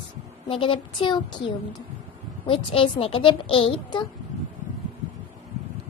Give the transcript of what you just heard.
negative 2 cubed, which is negative 8.